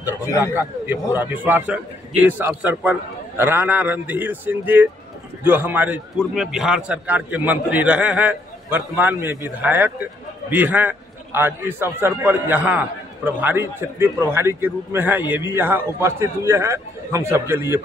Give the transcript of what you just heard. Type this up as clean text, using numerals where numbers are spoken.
दरभंगा का ये पूरा विश्वास है। इस अवसर पर राणा रणधीर सिंह जी, जो हमारे पूर्व में बिहार सरकार के मंत्री रहे हैं, वर्तमान में विधायक भी हैं, आज इस अवसर पर यहाँ प्रभारी, क्षेत्रीय प्रभारी के रूप में हैं, ये भी यहाँ उपस्थित हुए हैं। हम सबके लिए।